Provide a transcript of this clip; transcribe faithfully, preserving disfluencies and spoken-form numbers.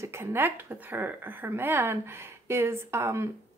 To connect with her, her man is um,